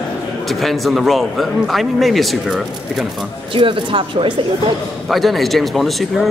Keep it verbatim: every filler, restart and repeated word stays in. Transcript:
Depends on the role, but I mean, maybe a superhero. Be kind of fun. Do you have a top choice that you would pick? But I don't know, is James Bond a superhero?